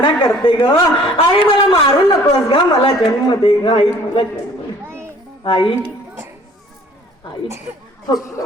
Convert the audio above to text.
करते ग आई, मला मारू नकोस ग, मला जन्म दे ग आई, मला जन्म दे. आई, आई, फक्त.